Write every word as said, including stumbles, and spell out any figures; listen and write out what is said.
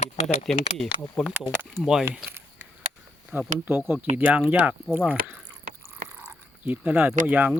กรีดไม่ได้เต็มที่เพราะฝนตกบ่อย ถ้าฝนตกก็กรีดยางยาก เพราะว่า กรีดไม่ได้เพราะยาง